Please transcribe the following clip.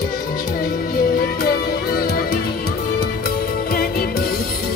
穿越戈壁，可你不。